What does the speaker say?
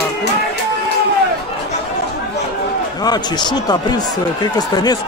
Acum. A, ce șut a prins, cred că Stănescu.